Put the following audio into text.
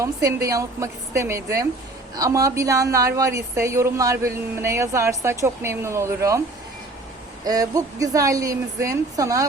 Seni de yanıltmak istemedim. Ama bilenler var ise yorumlar bölümüne yazarsa çok memnun olurum. Bu güzelliğimizin sana